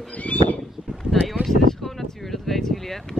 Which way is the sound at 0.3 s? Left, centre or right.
Left.